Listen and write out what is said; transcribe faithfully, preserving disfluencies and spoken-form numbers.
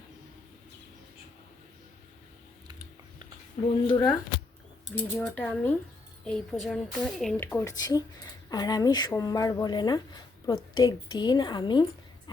বন্ধুরা, ভিডিওটা আমি এই পর্যন্ত এন্ড করছি। আর আমি সোমবার বলে না, প্রত্যেক দিন আমি।